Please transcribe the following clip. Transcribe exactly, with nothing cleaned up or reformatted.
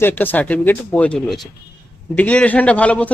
একটা সার্টিফিকেট প্রয়োজন রয়েছে। ডিক্লারেশনটা ভালো মতো।